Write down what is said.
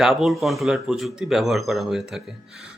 Double controller প্রযুক্তি ব্যবহার করা হয়ে থাকে।